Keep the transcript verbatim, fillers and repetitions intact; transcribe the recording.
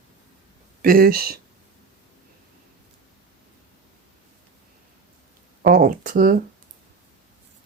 beş, altı.